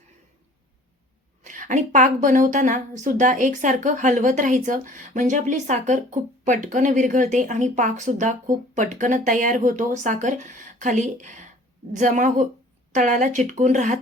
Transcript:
आणि पाक बनवताना सुद्धा एकसारखं हलवत राहायचं, म्हणजे आपली साखर खूप पटकन विरघळते आणि पाकसुद्धा खूप पटकन तयार होतो. साखर खाली जमा हो तळाला चिटकून राहत.